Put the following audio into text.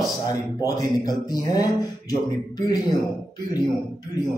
सारी पौधे निकलती हैं जो अपनी पीढ़ियों पीढ़ियों पीढ़ियों।